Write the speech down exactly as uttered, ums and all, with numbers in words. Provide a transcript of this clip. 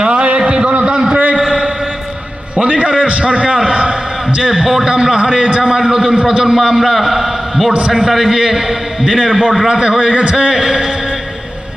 তাই একটি গণতান্ত্রিক অধিকারের সরকার, যে ভোট আমরা হারিয়েছি, আমার নতুন প্রজন্ম, আমরা ভোট সেন্টারে গিয়ে দিনের ভোট রাতে হয়ে গেছে।